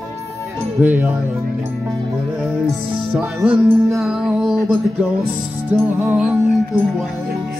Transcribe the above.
The island, it is silent now, but the ghosts still haunt the waves.